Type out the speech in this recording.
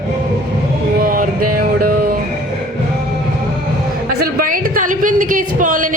Or దేవుడు, అసలు బయట తలుపు ఎందుకు వేసిపోవాలి?